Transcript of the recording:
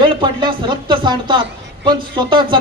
वेळ पडल्यास रक्त सांडतात, पण स्वतः.